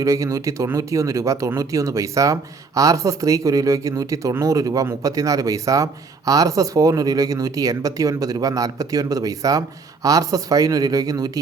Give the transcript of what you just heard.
കിലോയ്ക്ക് 191 രൂപ 91 പൈസ. RSS 3ക്ക് ഒരു കിലോയ്ക്ക് 190 രൂപ 34 പൈസ. RSS 4-ന് ഒരു കിലോയ്ക്ക് 189 രൂപ 49 പൈസ. RSS 5-ന് ഒരു കിലോയ്ക്ക് നൂറ്റി